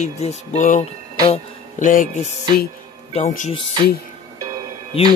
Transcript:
This world a legacy, don't you see? You.